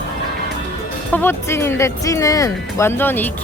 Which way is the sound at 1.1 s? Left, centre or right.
Centre.